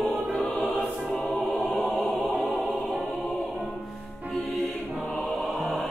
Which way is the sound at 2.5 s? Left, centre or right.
Right.